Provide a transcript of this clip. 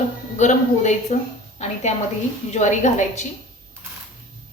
गरम होऊ द्यायचं आणि त्यामध्ये ही ज्वारी घालायची.